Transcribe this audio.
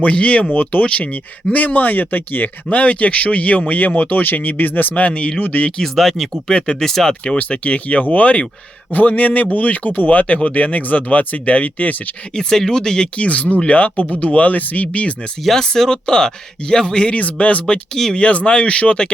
Моєму оточенні немає таких. Навіть якщо є в моєму оточенні бізнесмени і люди, які здатні купити десятки ось таких ягуарів, вони не будуть купувати годинник за 29 тисяч. І це люди, які з нуля побудували свій бізнес. Я сирота, я виріс без батьків, я знаю, що таке.